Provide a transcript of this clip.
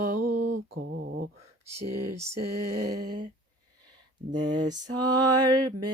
곳일세. 내 삶의.